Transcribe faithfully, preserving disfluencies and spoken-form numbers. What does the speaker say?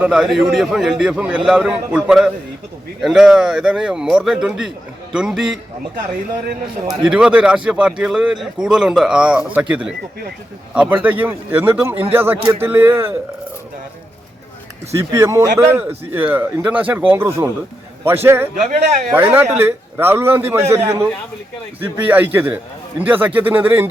അതിൽ U D എഫും L D എഫും എല്ലാവരും ഉൾപ്പെടെ എന്റെ ഇതാണ് more than twenty twenty ഇരുപത് രാഷ്ട്രീയ പാർട്ടികളിൽ കൂടുതലുണ്ട് ആ സഖ്യത്തിൽ. അപ്പോഴത്തേക്കും എന്നിട്ടും ഇന്ത്യ സഖ്യത്തിൽ സി പി എമ്മും ഉണ്ട്, ഇന്ത്യൻ നാഷണൽ കോൺഗ്രസും ഉണ്ട്. പക്ഷേ വയനാട്ടിൽ രാഹുൽ ഗാന്ധി മത്സരിക്കുന്നു സി പി ഐക്കെതിരെ, ഇന്ത്യ സഖ്യത്തിനെതിരെ.